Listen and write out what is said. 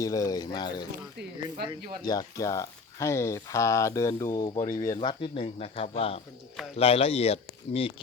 เลยมาเลย อยากจะให้พาเดินดูบริเวณวัดนิดนึงนะครับ ว่ารายละเอียดมี